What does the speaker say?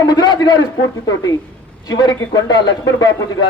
ముదిరాజు గారి స్ఫూర్తితోటి చివరికి కొండా లక్ష్మణ్ బాపూజీ గారి.